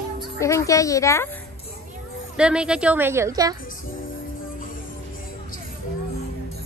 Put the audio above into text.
Chị Hân chơi gì đó? Đưa Pikachu mẹ giữ cho.